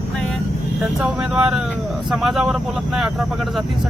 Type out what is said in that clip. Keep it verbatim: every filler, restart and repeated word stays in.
नाही, त्यांचा उमेदवार अ, समाजावर बोलत नाही, अठरा पगड जातींसाठी.